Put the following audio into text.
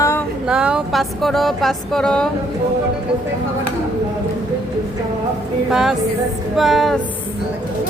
নাও, pass করো, pass করো, pass pass.